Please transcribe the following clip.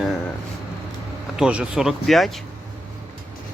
Теж 45.